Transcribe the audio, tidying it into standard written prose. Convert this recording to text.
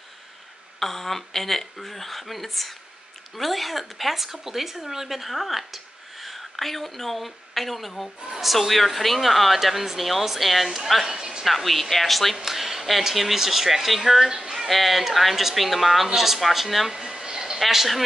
And it, I mean, it's really, the past couple days hasn't really been hot. I don't know. So we were cutting Devin's nails and, not we, Ashley, and Tammy's distracting her, and I'm just being the mom who's just watching them. Ashley, how many